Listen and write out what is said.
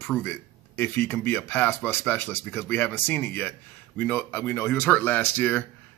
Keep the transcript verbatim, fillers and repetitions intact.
Prove it if he can be a pass rush specialist, because we haven't seen it yet. We know we know he was hurt last year.